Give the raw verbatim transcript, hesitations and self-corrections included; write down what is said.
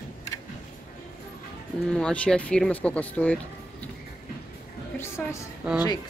Ну, а чья фирма, сколько стоит? Версасе. А. Джейк.